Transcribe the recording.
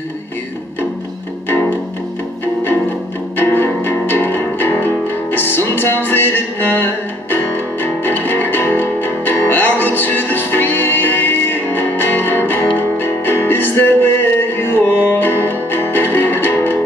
You. Sometimes late at night, I'll go to the field. Is that where you are?